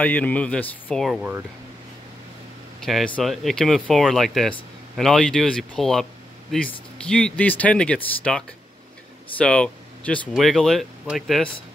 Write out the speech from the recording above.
You to move this forward. Okay, so it can move forward like this, and all you do is you pull up these. These tend to get stuck, so just wiggle it like this.